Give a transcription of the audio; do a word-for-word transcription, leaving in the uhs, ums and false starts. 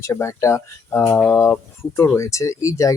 বা একটা আ ফুটো রয়েছে। এই জায়গা।